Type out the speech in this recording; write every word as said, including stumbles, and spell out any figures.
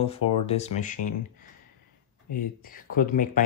For this machine. It could make my